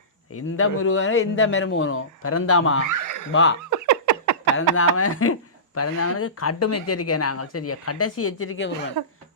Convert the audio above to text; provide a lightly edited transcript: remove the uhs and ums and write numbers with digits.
இந்த முருகனோ இந்த மருமகனோ பிறந்தாமா வா, பிறந்தாமனுக்கு கடும் எச்சரிக்கை நாங்கள். சரியா, கடைசி எச்சரிக்கை விடுவேன்.